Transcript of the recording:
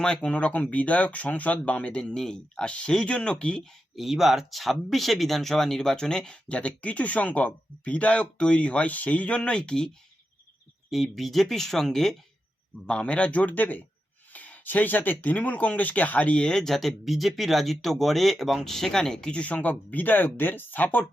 কোনো রকম বিধায়ক সংসদ বামেদের নেই। আর সেই জন্য কি এইবার 26শে বিধানসভা নির্বাচনে যাতে কিছু সংখ্যক বিধায়ক তৈরি হয়, সেই জন্যই কি এই বিজেপির সঙ্গে বামেরা জোট দেবে? সেই সাথে তৃণমূল কংগ্রেসকে হারিয়ে যাতে বিজেপির রাজত্ব গড়ে এবং সেখানে কিছু সংখ্যক বিধায়কদের সাপোর্ট।